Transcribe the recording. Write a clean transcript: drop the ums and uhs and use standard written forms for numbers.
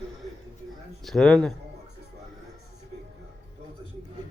Çıkar hele.